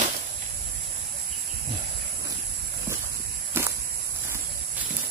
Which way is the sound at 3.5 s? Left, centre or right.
Centre.